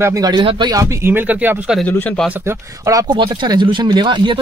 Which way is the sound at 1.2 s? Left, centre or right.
Right.